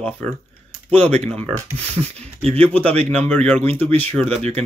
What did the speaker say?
Buffer, put a big number. If you put a big number, you are going to be sure that you can